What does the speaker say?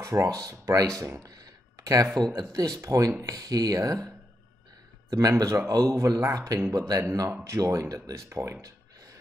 Cross bracing. Careful at this point here, the members are overlapping, but they're not joined at this point.